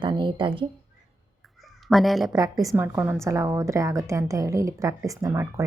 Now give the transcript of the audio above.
ನೀಟಾಗಿ ಮನೆಯಲ್ಲೇ ಪ್ರಾಕ್ಟೀಸ್ ಮಾಡ್ಕೊಂಡು ಒಂದು ಸಲ ಹೋದರೆ ಆಗುತ್ತೆ ಅಂತ ಹೇಳಿ ಇಲ್ಲಿ ಪ್ರಾಕ್ಟೀಸ್ನ ಮಾಡ್ಕೊಳ್ಳಿ.